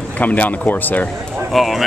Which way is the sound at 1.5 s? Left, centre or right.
Centre.